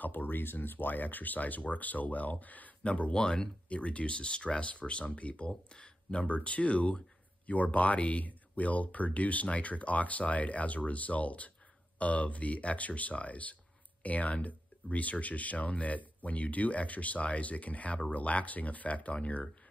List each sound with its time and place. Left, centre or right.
0.0 s speech: left
3.1 s speech: centre
3.6 s speech: left